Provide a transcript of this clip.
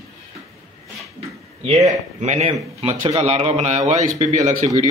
ये मैंने मच्छर का लार्वा बनाया हुआ है, इस पर भी अलग से वीडियो।